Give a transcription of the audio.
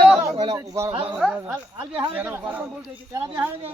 પેલા ઉભા રહો, ઉભા રહો. હાલ બે હાલ પેલા બે હાલ.